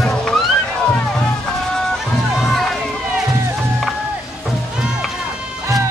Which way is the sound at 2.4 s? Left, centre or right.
Centre.